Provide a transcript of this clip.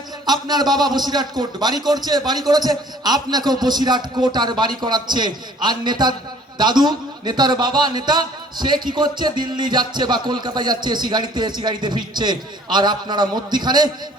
আপনার বাবা বসিরহাট কোর্ট বাড়ি করছে, বাড়ি করেছে, আপনাকেও বসিরহাট কোর্ট আর বাড়ি করাচ্ছে। আর নেতার দাদু, নেতার বাবা নেতা, সে কি করছে? দিল্লি যাচ্ছে বা কলকাতায় যাচ্ছে, এসি গাড়িতে ফিরছে। আর আপনারা মধ্যিখানে।